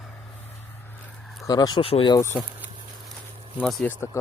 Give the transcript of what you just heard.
Хорошо, що я ось. У нас є така.